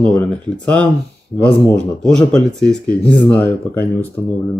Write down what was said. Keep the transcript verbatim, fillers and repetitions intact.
Установленных лица, возможно, тоже полицейские, не знаю, пока не установлено.